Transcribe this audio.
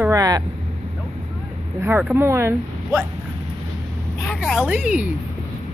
A wrap. Heart, come on. What? Why I gotta leave?